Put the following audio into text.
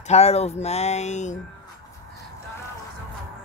Turtles, man.